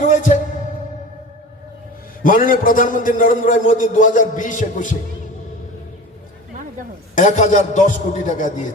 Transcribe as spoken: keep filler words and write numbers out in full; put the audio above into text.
রয়েছে। মাননীয় প্রধানমন্ত্রী নরেন্দ্র মোদী দু হাজার বিশ একুশে এক হাজার দশ কোটি টাকা দিয়েছে।